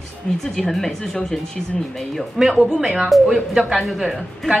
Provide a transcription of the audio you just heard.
你自己很美是休闲，其实你没有。没有，我不美吗？我有比较干就对了，干。